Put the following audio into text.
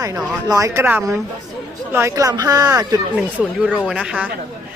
ไหร่เนาะ100 กรัม 100 กรัม 5.10 ยูโรนะคะ